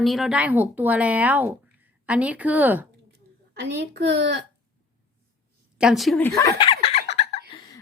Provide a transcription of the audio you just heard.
นี้เราได้หกตัวแล้ว อันนี้คือ อันนี้คือ จำชื่อไม่ได้